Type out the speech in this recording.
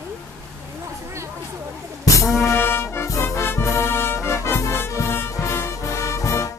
(no speech)